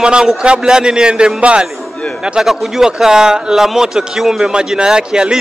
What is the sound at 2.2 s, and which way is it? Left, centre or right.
Speech, centre.